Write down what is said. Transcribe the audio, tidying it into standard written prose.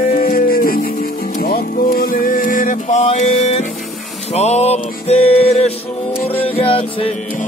সকলের পায়ের শব্দের সুর গেছে।